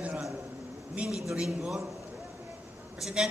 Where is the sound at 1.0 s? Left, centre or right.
Right.